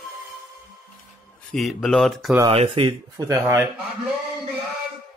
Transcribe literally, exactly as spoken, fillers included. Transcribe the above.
See, blood clot. You see, Foota Hype. At long last.